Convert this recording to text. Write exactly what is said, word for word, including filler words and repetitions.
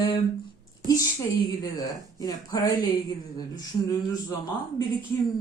İşle ilgili de yine parayla ilgili de düşündüğümüz zaman birikim.